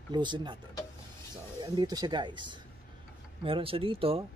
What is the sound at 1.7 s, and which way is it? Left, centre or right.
Speech, centre.